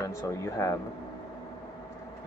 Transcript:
So you have